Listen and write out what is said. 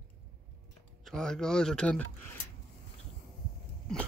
Sorry guys, I turned.